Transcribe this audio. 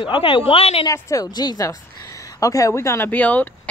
Okay, one and that's two. Jesus. Okay, we're gonna build.